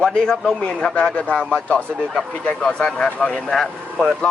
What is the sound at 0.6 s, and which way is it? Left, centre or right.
Speech, left.